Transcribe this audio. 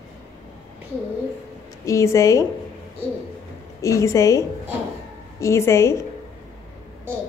Peace. Easy. E. Easy. A. Easy. A.